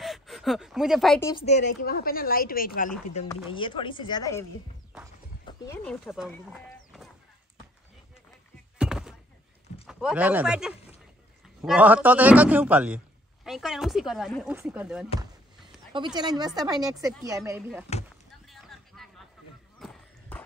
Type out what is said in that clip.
मुझे भाई टिप्स दे रहे हैं कि वहाँ पे ना लाइट वेट वाली भी दंगड़ी है, ये थोड़ी सी ज्यादा हेवी है, ये नहीं उठा पाऊंगी। वो तो एक ही उठा लिए। नहीं करे उसी करवानी है, उसी कर देवानी। वो भी चैलेंज वस्ता भाई ने एक्सेप्ट किया है मेरे भी।